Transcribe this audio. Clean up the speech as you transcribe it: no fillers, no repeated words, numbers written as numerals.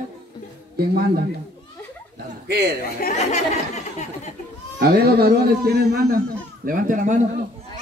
¿Quién manda? Las mujeres. A ver, los varones, ¿quiénes mandan? Levanten la mano.